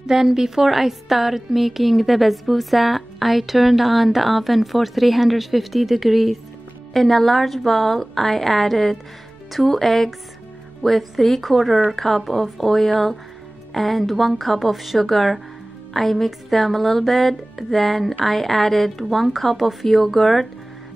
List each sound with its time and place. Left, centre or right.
0.0 s a woman's voice: centre